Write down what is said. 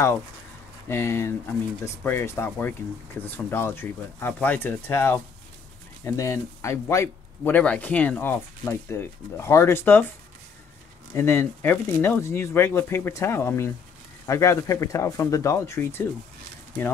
And I mean, the sprayer stopped working because it's from Dollar Tree, but I applied to a towel, and then I wipe whatever I can off, like the harder stuff, and then everything else, use regular paper towel. I mean, I grabbed the paper towel from the Dollar Tree too.